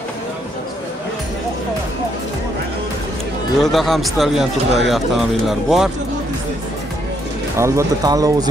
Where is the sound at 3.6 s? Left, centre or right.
Centre.